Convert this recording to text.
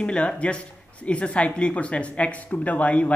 Similar, just it's a cyclic process, x to the y,